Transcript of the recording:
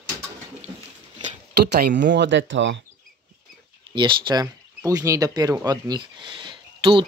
Tutaj młode to jeszcze później dopiero od nich. Tu.